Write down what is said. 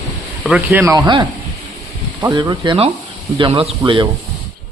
এবার খেয়ে নাও, হ্যাঁ, তাড়াতাড়ি করে খেয়ে নাও, দিয়ে আমরা স্কুলে যাব।